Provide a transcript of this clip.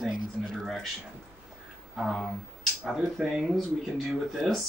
Things in a direction. Other things we can do with this.